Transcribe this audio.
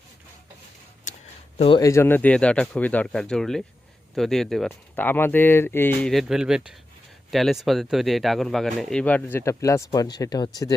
তো এই জন্য দিয়ে দেওয়াটা খুবই দরকার, জরুরি। তো দিয়ে দেবেন। তা আমাদের এই রেড ভেলভেট ট্যালেস পদে তৈরি এই ড্রাগন বাগানে এইবার যেটা প্লাস পয়েন্ট সেটা হচ্ছে যে